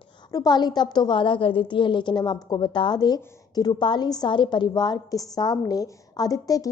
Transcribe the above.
रूपाली तब तो वादा कर देती है, लेकिन हम आपको बता दें कि रूपाली सारे परिवार के सामने आदित्य की।